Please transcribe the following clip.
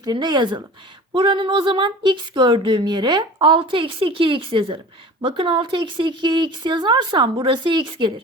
Şeklinde yazalım. Buranın o zaman x gördüğüm yere 6 eksi 2x yazarım. Bakın 6 eksi 2x yazarsam burası x gelir.